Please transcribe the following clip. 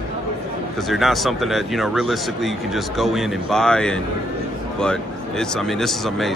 Because they're not something that, you know, realistically you can just go in and buy. But it's, I mean, this is amazing.